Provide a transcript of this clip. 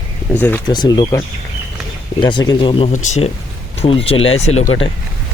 এই যে দেখতে পাচ্ছেন লোকাট গাছে কিন্তু আপনার হচ্ছে ফুল চলে আসে লোকাটে।